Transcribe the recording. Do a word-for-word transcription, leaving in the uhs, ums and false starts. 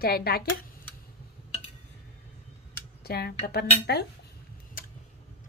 ចែកដាច់ចាតែប៉ុណ្្នឹងទៅ។